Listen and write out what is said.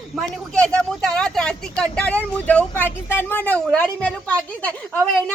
મને હું કહે છે, હું તારા ત્રાસથી કંટાળ્યો ને હું જઉં પાકિસ્તાનમાં ને ઉલાડી મેલું પાકિસ્તાન. હવે એના.